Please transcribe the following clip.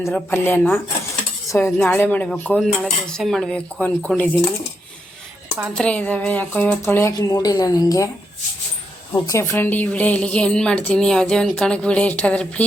ಅಂದ್ರೆ ಪಲ್ಯನ. ಸೊ ನಾಳೆ ಮಾಡಬೇಕು, ನಾಳೆ ದೋಸೆ ಮಾಡಬೇಕು ಅಂದ್ಕೊಂಡಿದ್ದೀನಿ. ಪಾತ್ರೆ ಇದ್ದಾವೆ, ಯಾಕೋ ಇವತ್ತು ತೊಳೆಯೋಕೆ ಮೂಡಿಲ್ಲ ನನಗೆ. ಓಕೆ ಫ್ರೆಂಡ್, ಈ ವಿಡಿಯೋ ಇಲ್ಲಿಗೆ ಎಂಡ್ ಮಾಡ್ತೀನಿ. ಯಾವುದೇ ಒಂದು ಕಾರಣಕ್ಕೆ ವಿಡಿಯೋ ಇಷ್ಟ ಆದರೆ ಪ್ಲೀಸ್.